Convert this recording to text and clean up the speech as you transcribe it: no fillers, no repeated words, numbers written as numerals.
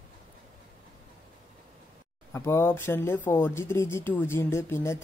അപ്പോൾ ഓപ്ഷനിൽ 4G 3G 2G ഉണ്ട്. പിന്നെ